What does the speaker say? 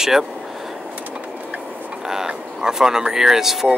Our phone number here is 4.